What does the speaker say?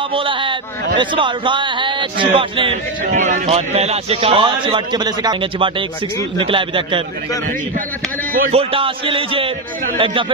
बोला है, इस बार उठाया है चिबाट ने और पहला शिकार चिबाट के बल्ले से। चिबाट एक सिक्स निकला अभी तक। फुल टास के लीजिए एक दफे।